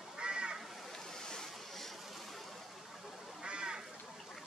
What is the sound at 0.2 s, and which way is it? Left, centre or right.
Crow, right.